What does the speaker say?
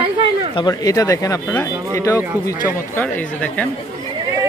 তারপর এটা দেখেন আপনারা, এটাও খুবই চমৎকার। এই যে দেখেন।